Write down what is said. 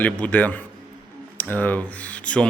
Буде в цьому.